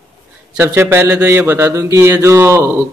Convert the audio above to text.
सबसे पहले तो ये बता दूं कि ये जो